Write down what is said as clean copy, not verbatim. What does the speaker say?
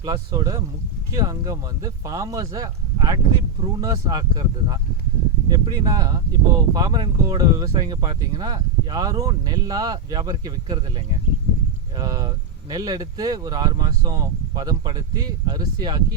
ப்ளஸோட முக்கிய அங்கம் வந்து ஃபார்மர்ஸை அக்ரி ப்ரூனர்ஸ் ஆக்கிறது தான். எப்படின்னா, இப்போது ஃபார்மர் அண்ட் கோவோட விவசாயிங்க பார்த்தீங்கன்னா யாரும் நெல்லாக வியாபாரிக்கு விற்கிறது இல்லைங்க. நெல் எடுத்து ஒரு 6 மாதம் பதம் படுத்தி அரிசி ஆக்கி.